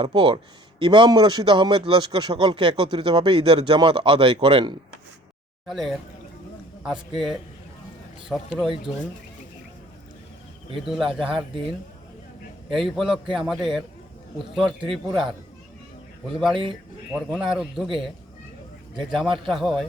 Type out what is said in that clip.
তারপর ইমাম রশিদ আহমেদ লস্কর সকলকে একত্রিতভাবে ঈদের জামাত আদায় করেন। সালের আজকে 17ই জুন ঈদুল আজহার দিন। এই উপলক্ষে আমাদের উত্তর ত্রিপুরার ফুলবাড়ি পরগনার উদ্যোগে যে জামাতটা হয়।